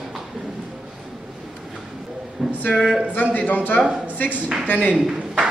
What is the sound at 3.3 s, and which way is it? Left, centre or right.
Speech, left.